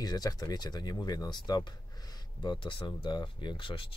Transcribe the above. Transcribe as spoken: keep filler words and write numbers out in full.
Rzeczach to wiecie, to nie mówię non stop, bo to są dla większości.